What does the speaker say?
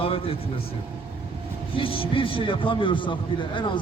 Davet etmesi. Hiçbir şey yapamıyorsak bile en az.